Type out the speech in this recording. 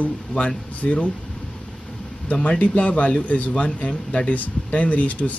210. The multiplier value is 1m, that is 10 raised to